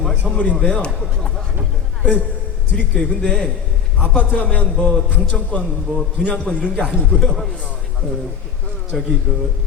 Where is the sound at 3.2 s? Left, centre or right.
Centre.